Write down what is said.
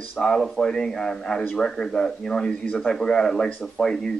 Style of fighting and at his record that, you know, he's the type of guy that likes to fight.